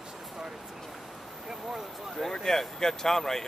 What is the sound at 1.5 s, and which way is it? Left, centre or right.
Speech, centre.